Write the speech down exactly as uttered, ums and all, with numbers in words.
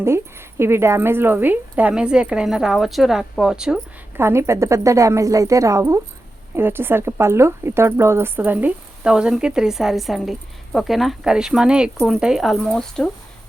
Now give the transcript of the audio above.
ఇవి డ్యామేజ్లో అవి డ్యామేజ్ ఎక్కడైనా రావచ్చు, రాకపోవచ్చు, కానీ పెద్ద పెద్ద డ్యామేజ్లు అయితే రావు. ఇది వచ్చేసరికి పళ్ళు, వితౌట్ బ్లౌజ్ వస్తుందండి. థౌజండ్కి త్రీ శారీస్ అండి, ఓకేనా? కరిష్మానే ఎక్కువ ఉంటాయి ఆల్మోస్ట్.